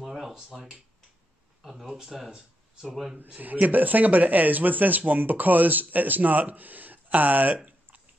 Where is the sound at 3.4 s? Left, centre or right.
Right.